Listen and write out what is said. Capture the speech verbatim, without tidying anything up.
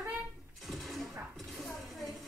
Oh crap.